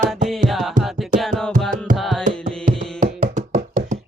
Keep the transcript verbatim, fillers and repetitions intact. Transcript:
দিয়া হাত কেন বান্ধাইলি?